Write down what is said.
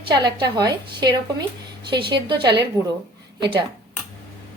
চাল একটা হয় সেরকমই সেই সেদ্ধ চালের গুঁড়ো এটা।